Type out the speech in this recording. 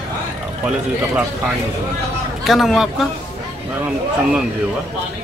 पहले से भी कपड़ा था ही उसमें। क्या नाम हुआ आपका? मेरा नाम चंदन जी हुआ।